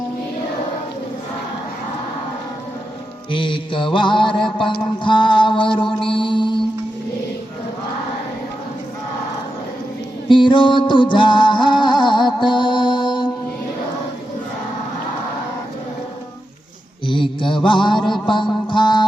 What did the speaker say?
एक वार पंखावरुनी फिरो तुझा हात. एक वार पंखा.